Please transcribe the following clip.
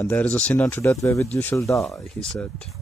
And there is a sin unto death wherewith you shall die, he said.